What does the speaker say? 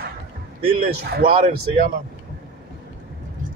Village Water se llama.